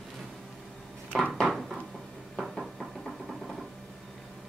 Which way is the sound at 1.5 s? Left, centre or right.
Centre.